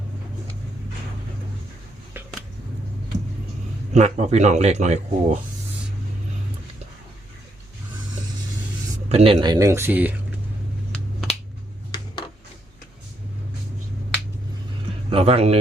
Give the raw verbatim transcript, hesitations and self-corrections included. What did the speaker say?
มักว่าพี่น้องเลขหน่อยคู่ เป็นเน้นให้หนึ่งสี่ ระวัง